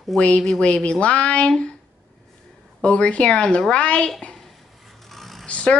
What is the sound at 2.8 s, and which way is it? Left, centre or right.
Speech, left.